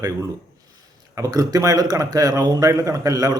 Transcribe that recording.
കഴിവുള്ളൂ. അപ്പോൾ കൃത്യമായുള്ളൊരു കണക്ക്, റൗണ്ടായിട്ടുള്ള കണക്കല്ല അവിടെ.